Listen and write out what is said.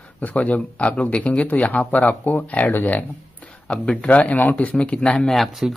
उसको जब आप लोग देखेंगे तो यहाँ पर आपको ऐड हो जाएगा। अब विड्रा अमाउंट इसमें कितना है मैं आपसे।